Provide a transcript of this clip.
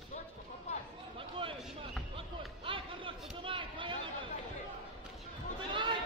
Спокойно, Диман, спокойно. Ай, хорош, поднимай, твоя нога. Поднимай!